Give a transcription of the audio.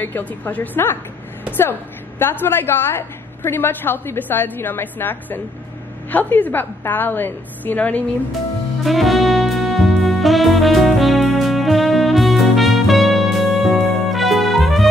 Guilty pleasure snack. So that's what I got. Pretty much healthy besides, you know, my snacks, and healthy is about balance, you know what I mean?